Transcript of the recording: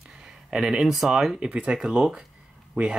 And then inside, if you take a look, we